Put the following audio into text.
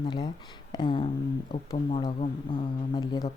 നല്ല ഉപ്പും മുളകും മല്ലിയതൊക്കെ.